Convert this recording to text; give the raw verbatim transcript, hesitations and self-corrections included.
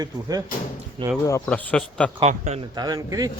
તું હે ને હવે આપણા સસ્તા ખાડાને ધારણ કરી.